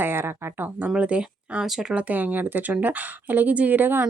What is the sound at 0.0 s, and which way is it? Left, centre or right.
Speech, right.